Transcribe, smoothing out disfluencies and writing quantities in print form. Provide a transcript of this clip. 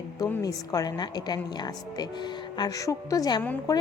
একদম মিস করে না এটা নিয়ে আসতে। আর শুক্তো যেমন করে।